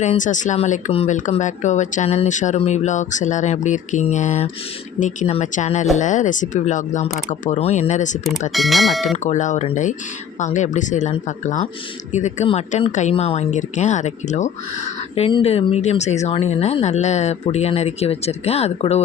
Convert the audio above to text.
Friends, அஸ்ஸலாமு அலைக்கும். Welcome back to our channel Nisha Rumi vlogs. எல்லோரும் எப்படி இருக்கீங்க? இன்றைக்கி நம்ம சேனலில் ரெசிபி vlog தான் பார்க்க போகிறோம். என்ன ரெசிபின்னு பார்த்தீங்கன்னா மட்டன் கோலா உருண்டை. வாங்க எப்படி செய்யலான்னு பார்க்கலாம். இதுக்கு மட்டன் கைமா வாங்கியிருக்கேன் 1/2 kilo. 2 medium size ஆனியனை நல்ல பொடியாக நறுக்கி வச்சுருக்கேன். அது கூட.